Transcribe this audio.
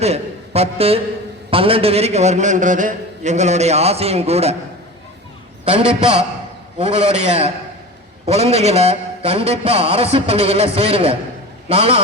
10, 12 வரைக்கும் வரணுன்றது எங்களுடைய ஆசையும் கூட. கண்டிப்பா உங்களுடைய குழந்தைகளை கண்டிப்பா அரசு பள்ளிகளில் சேருங்க. நானும்.